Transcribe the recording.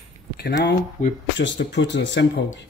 Okay, now we just put the sample.